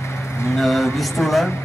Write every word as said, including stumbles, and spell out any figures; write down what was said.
W Vistule.